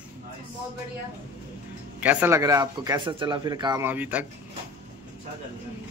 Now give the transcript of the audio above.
बहुत बढ़िया। कैसा लग रहा है आपको, कैसा चला फिर काम अभी तक? अच्छा चल रहा है।